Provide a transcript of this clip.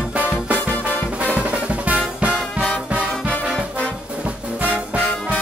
(no speech)